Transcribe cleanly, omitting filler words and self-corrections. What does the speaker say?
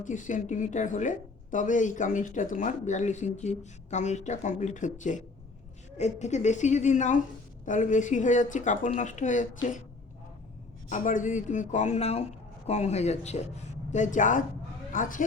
25 centimetre হলে তবে এই কামিজটা তোমার 42 ইঞ্চি কামিজটা কমপ্লিট হচ্ছে। এর থেকে বেশি যদি নাও তাহলে বেশি হয়ে যাচ্ছে, কাপড় নষ্ট হয়ে যাচ্ছে। আবার যদি তুমি কম নাও কম হয়ে যাচ্ছে। তাই যা আছে।